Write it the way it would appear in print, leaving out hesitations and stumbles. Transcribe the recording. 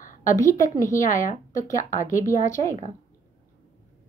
अभी तक नहीं आया तो क्या आगे भी आ जाएगा?